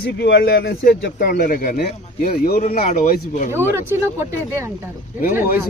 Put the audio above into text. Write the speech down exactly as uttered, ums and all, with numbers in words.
YCP వాళ్ళే అనేసి చెప్తా ఉన్నారు కానీ ఎవరున్నా ఆడ వైసీపీ వాళ్ళు ఎవరు వచ్చినా కొట్టేదే అంటారు. మేము వైసీపీ.